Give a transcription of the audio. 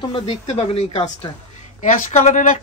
তোমরা দেখতে পাবেন এই কাজটা। অ্যাশ কালারের।